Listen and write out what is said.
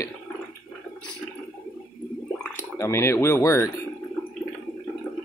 I mean, it will work.